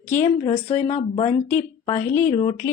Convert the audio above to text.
કેમ રસોઈમાં બનતી પહેલી રોટલી?